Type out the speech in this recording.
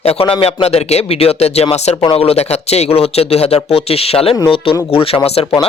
এখন আমি আপনাদেরকে ভিডিওতে যে মাছের পোনাগুলো দেখাচ্ছি এগুলো হচ্ছে 2025 সালের নতুন গুলশা মাছের পোনা।